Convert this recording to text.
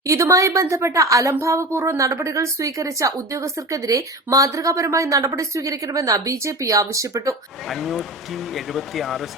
ഇതുമായി ബന്ധപ്പെട്ട അലംഭാവപൂർവ്വ നടപടികൾ സ്വീകരിച്ച ഉദ്യോഗസ്ഥർക്കെതിരെ മാതൃകാപരമായ നടപടി സ്വീകരിക്കണമെന്ന് ബിജെപി ആവശ്യപ്പെട്ടു. 576.